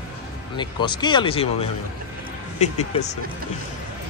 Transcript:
Ni cosquilla le hicimos, mis amigos.